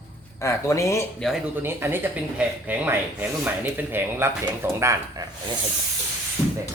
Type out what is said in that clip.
ตัวนี้เดี๋ยวให้ดูตัวนี้ อันนี้จะเป็นแผงใหม่แผงรุ่นใหม่อันนี้เป็นแผงรับแสงสองด้านอันนี้ให้